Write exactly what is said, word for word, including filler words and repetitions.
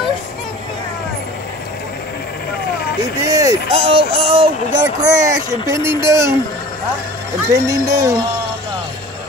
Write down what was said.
He did. Uh-oh, uh-oh, we got a crash. Impending doom. Impending doom.